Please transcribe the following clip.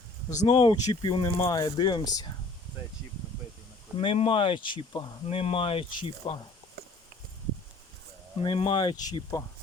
Знову чіпів немає, дивимося. Це чіп набитий на колі. Немає чіпа, немає чіпа. Немає чіпа.